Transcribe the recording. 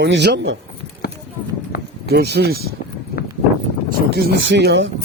Oynayacak mı? Görüşürüz. Çok hızlısın ya.